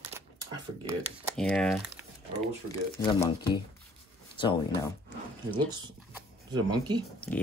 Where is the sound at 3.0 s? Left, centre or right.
Centre.